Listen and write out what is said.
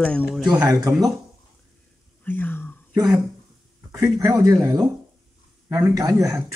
靚好靚。就係咁咯。哎呀，就係佢拍我進來咯，讓人感覺還。